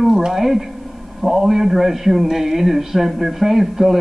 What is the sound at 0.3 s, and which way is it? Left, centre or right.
A man's voice, centre.